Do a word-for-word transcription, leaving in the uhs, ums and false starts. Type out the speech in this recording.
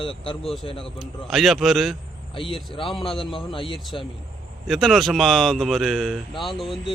கரும்பு விவசாயம் நாங்கள் பண்ணுறோம். ஐயா பேர்? ஐயர் ராமநாதன் மகன் ஐயர் சாமி. எத்தனை வருஷமா அந்த மாதிரி? நாங்கள் வந்து.